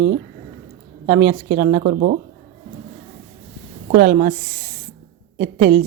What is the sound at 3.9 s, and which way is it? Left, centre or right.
Speech, right.